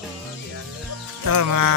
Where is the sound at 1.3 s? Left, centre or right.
Right.